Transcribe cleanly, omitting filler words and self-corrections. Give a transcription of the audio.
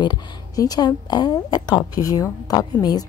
Gente, é top, viu? Top mesmo.